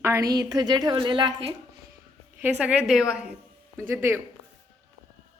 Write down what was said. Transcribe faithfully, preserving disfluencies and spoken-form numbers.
आणि इथं जे ठेवलेलं आहे हे सगळे देव आहेत, म्हणजे देव.